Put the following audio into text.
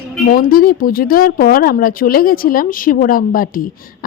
মন্দিরে পুজো দেওয়ার পর আমরা চলে গেছিলাম শিবরামবাটি।